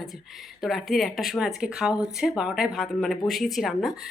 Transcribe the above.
তো রাত্রির 1টার সময় আজকে খাওয়া হচ্ছে, 12টায় ভাত মানে বসিয়েছি রান্না।